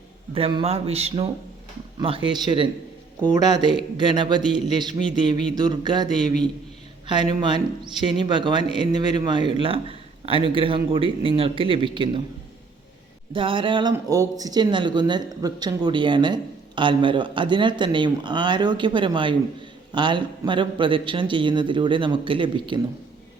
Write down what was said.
ബ്രഹ്മ, വിഷ്ണു, മഹേശ്വരൻ കൂടാതെ ഗണപതി, ലക്ഷ്മി ദേവി, ദുർഗാദേവി, ഹനുമാൻ, ശനി ഭഗവാൻ എന്നിവരുമായുള്ള അനുഗ്രഹം കൂടി നിങ്ങൾക്ക് ലഭിക്കുന്നു. ധാരാളം ഓക്സിജൻ നൽകുന്ന വൃക്ഷം കൂടിയാണ് ആൽമരം. അതിനാൽ തന്നെയും ആരോഗ്യപരമായും ആൽമരം പ്രദക്ഷിണം ചെയ്യുന്നതിലൂടെ നമുക്ക് ലഭിക്കുന്നു.